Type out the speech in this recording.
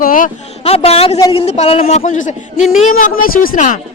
బాగా జరిగింది పలానా ముఖం చూసి నేను నీ ముఖమే చూసిన.